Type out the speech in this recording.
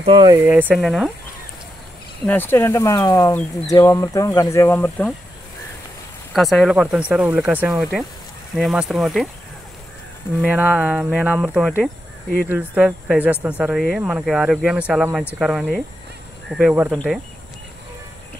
వేసాను నేను. నెక్స్ట్ ఏంటంటే మనం జీవామృతం, ఘనజీవామృతం కషాయాలు కొడతాం సార్. ఉల్లి కషాయం ఒకటి, నియమాస్త్రం ఒకటి, మీనామృతం ఒకటి, వీటితో ట్రై చేస్తాం సార్. ఇవి మనకి ఆరోగ్యానికి చాలా మంచికరమైనవి ఉపయోగపడుతుంటాయి.